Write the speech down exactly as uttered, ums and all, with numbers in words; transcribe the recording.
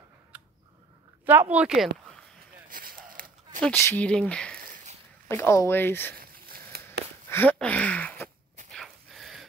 Stop looking. They're cheating. Like always.